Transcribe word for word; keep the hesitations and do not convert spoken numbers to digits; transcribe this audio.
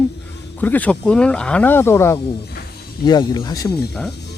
그렇게 접근을 안 하더라고 이야기를 하십니다.